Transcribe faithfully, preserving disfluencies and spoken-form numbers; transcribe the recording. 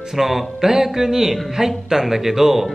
その大学に入ったんだけど、